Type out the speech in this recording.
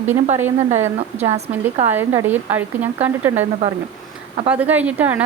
ബിനും പറയുന്നുണ്ടായിരുന്നു ജാസ്മിന്റെ കാലിന്റെ അടിയിൽ അഴുക്ക് ഞാൻ കണ്ടിട്ടുണ്ടെന്ന് പറഞ്ഞു. അപ്പോൾ അത് കഴിഞ്ഞിട്ടാണ്.